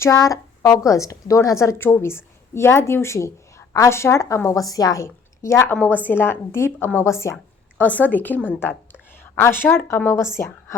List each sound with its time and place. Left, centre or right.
0.0 s a woman's voice: left
1.8 s a woman's voice: left
5.0 s a woman's voice: left
5.7 s a woman's voice: left
7.8 s a woman's voice: left